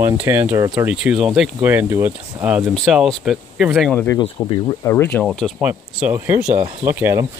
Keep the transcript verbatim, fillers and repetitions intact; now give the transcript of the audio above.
one tens or thirty-twos on, they can go ahead and do it uh, themselves, but everything on the vehicles will be original at this point. So here's a look at them.